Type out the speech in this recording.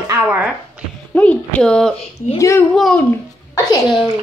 Hour. No, you don't. Yeah. You won. Okay. So.